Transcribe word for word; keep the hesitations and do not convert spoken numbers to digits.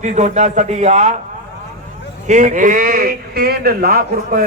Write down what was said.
जोडण्यासाठी या. ही कुस्ती तीन लाख रुपये.